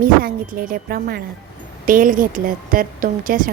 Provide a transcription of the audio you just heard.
मी सांगितलेल्या प्रमाणात तेल घेतलं तर तुमच्या.